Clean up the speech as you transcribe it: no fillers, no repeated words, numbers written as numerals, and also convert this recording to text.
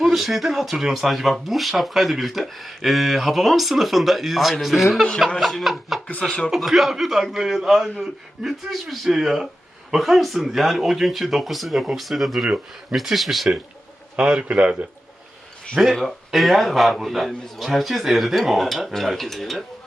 Bunu şeyden hatırlıyorum sanki bak bu şapkayla birlikte Hababam sınıfında Aynen öyle. Şener Şen'in kısa şortlu. Kıyafet aklıma geldi. Aynen. Müthiş bir şey ya. Bakar mısın? Yani o günkü dokusuyla kokusuyla duruyor. Müthiş bir şey. Harikulade. Ve Şurada eğer var burada. Eğerimiz var. Çerkez eğeri değil mi o? Evet. Çerkez eğeri.